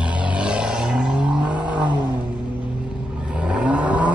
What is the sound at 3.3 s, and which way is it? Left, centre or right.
Vehicle, centre.